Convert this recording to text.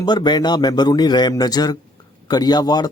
Number 2ના મેમ્બરોની રહેમ નજર કડિયાવાડ.